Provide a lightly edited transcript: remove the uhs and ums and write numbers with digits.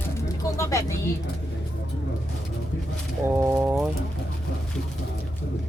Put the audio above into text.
พี่กุ้งก็แบบนี้ โอ้ย